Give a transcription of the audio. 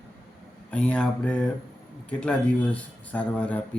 અહીંયા આપણે કેટલા દિવસ સારવાર આપી?